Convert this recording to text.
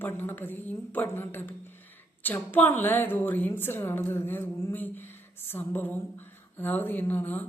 இம்பார்ட்டண்டான பதிவு, இம்பார்ட்டண்டான டாபிக். ஜப்பானில் இது ஒரு இன்சிடென்ட் நடந்ததுங்க. இது உண்மை சம்பவம். அதாவது என்னென்னா,